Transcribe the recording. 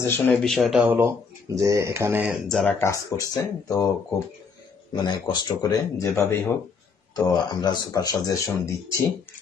সাজেশনের বিষয়টা হলো যে এখানে যারা কাজ করছে তো খুব মানে কষ্ট করে যেভাবেই হোক তো আমরা সুপার সাজেশন দিচ্ছি।